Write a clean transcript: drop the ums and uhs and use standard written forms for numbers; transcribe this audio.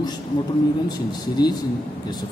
Motor neurons in series in case of.